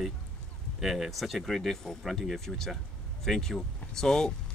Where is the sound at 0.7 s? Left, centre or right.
Centre.